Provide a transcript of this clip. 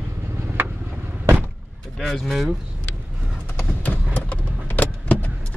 It does move.